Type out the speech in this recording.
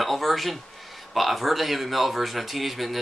Metal version, but I've heard the heavy metal version of Teenage Mutant.